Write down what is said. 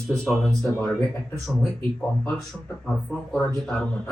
Stress টলারেন্সটা বাড়বে। একটা সময় এই কম্পালশনটা পারফর্ম করার যে তাড়নাটা।